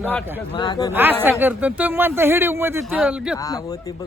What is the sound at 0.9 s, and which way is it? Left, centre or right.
Speech, centre.